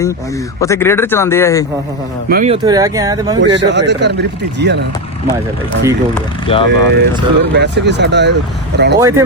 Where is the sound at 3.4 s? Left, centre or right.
Right.